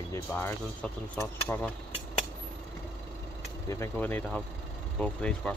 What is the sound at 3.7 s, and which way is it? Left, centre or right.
Speech, centre.